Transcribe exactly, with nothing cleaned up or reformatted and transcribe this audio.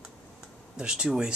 There's two ways.